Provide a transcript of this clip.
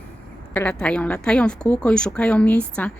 Latają, latają w kółko i szukają miejsca.